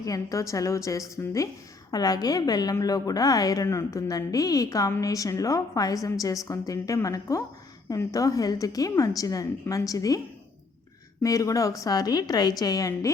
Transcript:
ఎంతో చలువ చేస్తుంది. అలాగే బెల్లంలో కూడా ఐరన్ ఉంటుందండి. ఈ కాంబినేషన్లో పాయసం చేసుకొని తింటే మనకు ఎంతో హెల్త్కి మంచిది. మీరు కూడా ఒకసారి ట్రై చేయండి.